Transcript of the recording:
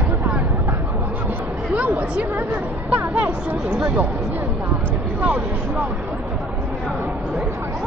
所以我其实是大概心里是有印象，到底需要多久？